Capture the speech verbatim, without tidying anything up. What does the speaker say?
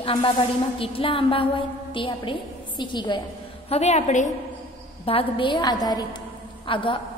આંબાવાડીમાં કેટલા આંબા હોય તે આપણે શીખી ગયા. હવે આપણે ભાગ બે આધારિત આગા.